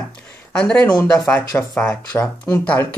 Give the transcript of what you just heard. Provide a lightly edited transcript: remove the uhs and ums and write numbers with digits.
Andrà in onda Faccia a Faccia, un talk.